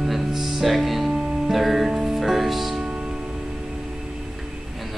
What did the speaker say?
Then second, third, first, and